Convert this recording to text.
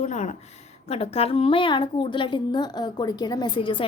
ആണ്. കണ്ടോ, കർമ്മയാണ് കൂടുതലായിട്ട് ഇന്ന് കൊടുക്കേണ്ട മെസ്സേജസ്.